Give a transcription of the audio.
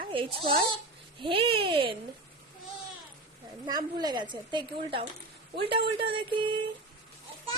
H for hen. নাম ভুলে গেছে। দেখি, উল্টাও, উল্টাও, উল্টাও দেখি।